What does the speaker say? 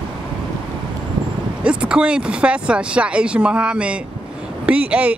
It's the Queen Professor Sha-Asia Muhammad, BA.